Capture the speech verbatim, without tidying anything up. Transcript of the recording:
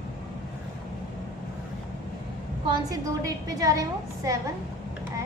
कौन सी दो डेट पे जा रहे हैं वो? सेवन।